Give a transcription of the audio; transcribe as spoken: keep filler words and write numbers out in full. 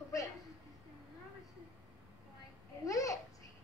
What?